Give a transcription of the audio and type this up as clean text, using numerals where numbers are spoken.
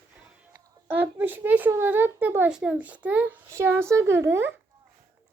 65 olarak da başlamıştı. Şansa göre.